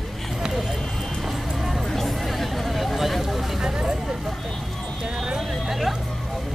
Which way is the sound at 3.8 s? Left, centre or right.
Centre.